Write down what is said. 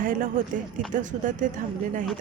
राहायला होते तिथंसुद्धा ते थांबले नाहीत.